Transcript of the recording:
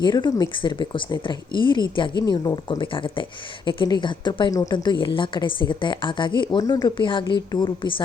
ಎರಡು ಮಿಕ್ಸ್ ಇರಬೇಕು ಸ್ನೇಹಿತರೆ. ಈ ರೀತಿಯಾಗಿ ನೀವು ನೋಡ್ಕೊಬೇಕಾಗತ್ತೆ. ಯಾಕೆಂದರೆ ಈಗ 10 ರೂಪಾಯಿ ನೋಟಂತೂ ಎಲ್ಲ ಕಡೆ ಸಿಗುತ್ತೆ. ಹಾಗಾಗಿ ಒಂದೊಂದು ರೂಪಾಯಿ ಆಗಲಿ, 2 ರುಪೀಸ್.